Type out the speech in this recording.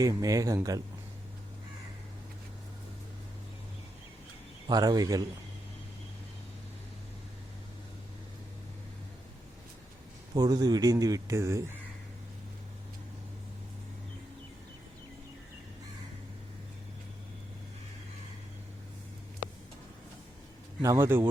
மேகங்கள், பறவைகள். பொழுது விடிந்து விட்டது. நமது.